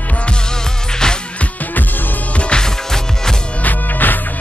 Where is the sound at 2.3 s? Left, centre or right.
Left.